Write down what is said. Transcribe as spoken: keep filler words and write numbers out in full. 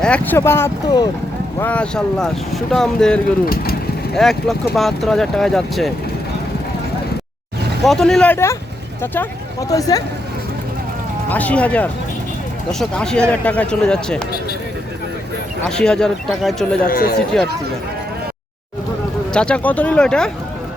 একশো বাহাত্তর। মাশাল্লাহ, সুটামদের গরু এক লক্ষ বাহাত্তর হাজার টাকায় যাচ্ছে। কত নিল এটা চাচা? কত হয়েছে? আশি হাজার। দর্শক, আশি হাজার টাকায় চলে যাচ্ছে, আশি হাজার টাকায় চলে যাচ্ছে সিটি হাট থেকে। চাচা, কত নিল এটা?